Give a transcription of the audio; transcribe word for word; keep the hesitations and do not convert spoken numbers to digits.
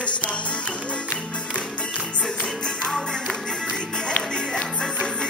Stadt. Sind sie die Augen und die Blicke, die Herzen, sind sie.